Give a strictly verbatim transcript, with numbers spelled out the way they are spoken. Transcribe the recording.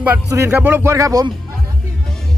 งหวัดสุรินทร์ครับบ่รบกวนครับผม